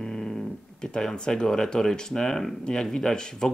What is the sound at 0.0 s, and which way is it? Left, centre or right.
Speech, centre.